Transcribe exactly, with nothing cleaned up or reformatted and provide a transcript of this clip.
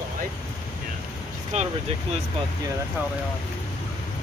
Side. Yeah. Which is kind of ridiculous, but yeah, that's how they are.